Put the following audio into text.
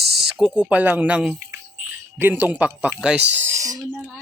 Kuko pa lang ng gintong pakpak, guys.